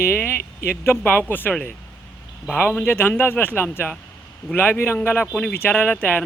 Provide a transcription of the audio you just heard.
एकदम भाव कोसळले. भाव म्हणजे धंदाच बसला आमचा. गुलाबी रंगाला कोणी विचारायला तयार.